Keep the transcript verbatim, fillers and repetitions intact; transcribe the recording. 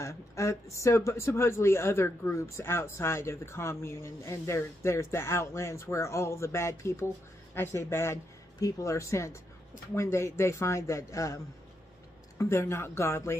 Uh, so supposedly other groups outside of the commune, and, and there there's the Outlands where all the bad people, I say bad people, are sent when they, they find that um, they're not godly.